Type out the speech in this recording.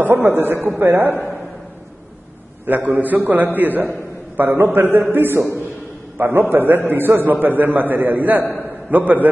Forma de recuperar la conexión con la tierra para no perder piso. Para no perder piso es no perder materialidad, no perder.